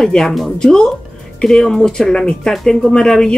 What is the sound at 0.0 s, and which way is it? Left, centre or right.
Speech, centre.